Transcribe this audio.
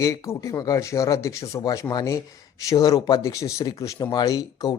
कवठेमहांकाळ शहराध्यक्ष सुभाष माने, शहर उपाध्यक्ष श्रीकृष्ण माळी,